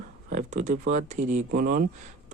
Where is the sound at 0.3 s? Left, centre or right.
Right.